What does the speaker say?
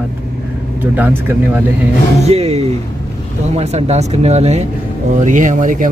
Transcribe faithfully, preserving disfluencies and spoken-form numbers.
जो डांस करने वाले हैं, ये तो हमारे साथ डांस करने वाले हैं। और ये है हमारे कैमरा।